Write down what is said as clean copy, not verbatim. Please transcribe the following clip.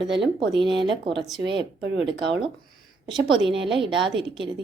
കൂടുതലും പുതിനയില കുറച്ചുവേ എപ്പോഴും എടുക്കാവുള്ളൂ. പക്ഷെ പുതിനയില ഇടാതിരിക്കരുത്.